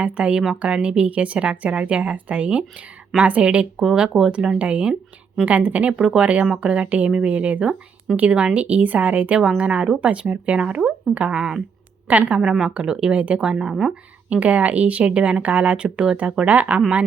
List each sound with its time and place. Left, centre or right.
0.0 s a woman's voice: right
12.0 s a woman's voice: right
12.4 s a woman's voice: centre; by 16.8 s right